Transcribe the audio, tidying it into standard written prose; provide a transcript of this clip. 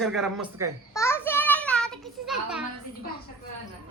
करा मस्त काय. पाऊस यायला लागला, आता कसं जाता? मला त्याची भाषा कळणार.